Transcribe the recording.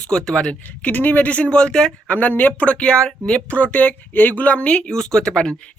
করতে পারেন। Kidney medicine বলতে আপনার নেফ্রোকেয়ার, নেফ্রোটেক এইগুলো আপনি ইউজ করতে পারেন।